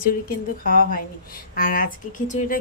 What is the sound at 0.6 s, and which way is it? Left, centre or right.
A woman's voice, left.